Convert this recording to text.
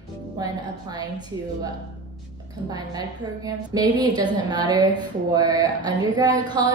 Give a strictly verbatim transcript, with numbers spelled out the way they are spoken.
When applying to combined med programs. Maybe it doesn't matter for undergrad college.